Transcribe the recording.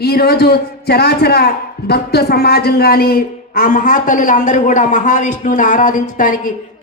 ఈరోజు చరాచర భక్త సమాజం కానీ ఆ మహాతల్లులు అందరూ కూడా మహావిష్ణువుని ఆరాధించడానికి.